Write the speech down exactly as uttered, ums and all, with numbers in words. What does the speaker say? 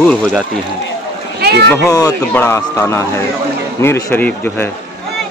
दूर हो जाती हैं। ये बहुत बड़ा आस्ताना है मीर शरीफ जो है।